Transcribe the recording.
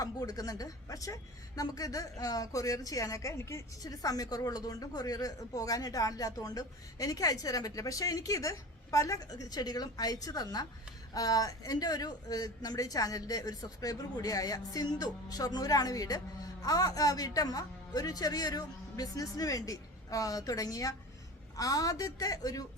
കമ്പ് കൊടുക്കുന്നുണ്ട്. പക്ഷെ നമുക്കിത് കൊറിയർ ചെയ്യാനൊക്കെ എനിക്ക് ഇച്ചിരി സമയക്കുറവുള്ളതുകൊണ്ടും കൊറിയർ പോകാനായിട്ട് ആളില്ലാത്തതുകൊണ്ടും എനിക്ക് അയച്ചു തരാൻ പറ്റില്ല. പക്ഷേ എനിക്കിത് പല ചെടികളും അയച്ചു തന്ന എന്റെ ഒരു നമ്മുടെ ഈ ചാനലിന്റെ ഒരു സബ്സ്ക്രൈബർ കൂടിയായ സിന്ധു, ഷൊർണൂരാണ് വീട്. ആ വീട്ടമ്മ ഒരു ചെറിയൊരു ബിസിനസ്സിന് വേണ്ടി തുടങ്ങിയ ആദ്യത്തെ ഒരു